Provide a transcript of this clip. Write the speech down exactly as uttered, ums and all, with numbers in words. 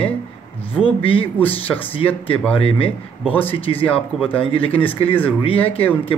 वो भी उस शख्सियत के बारे में बहुत सी चीज़ें आपको बताएंगे, लेकिन इसके लिए ज़रूरी है कि उनके।